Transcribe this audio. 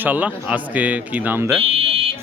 ইনশাল্লাহ আজকে কি দাম দেয়।